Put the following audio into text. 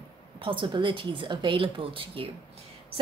possibilities available to you.